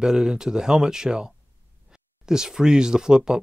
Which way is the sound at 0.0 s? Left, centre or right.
Centre.